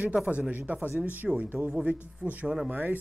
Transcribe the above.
A gente está fazendo? A gente está fazendo ICO, então eu vou ver o que funciona mais.